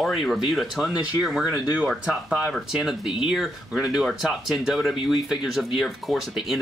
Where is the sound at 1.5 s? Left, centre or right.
Centre.